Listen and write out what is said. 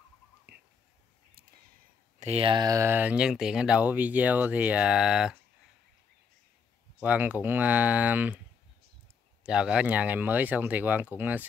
Thì nhân tiện ở đầu video thì Quang cũng chào cả nhà ngày mới, xong thì Quang cũng.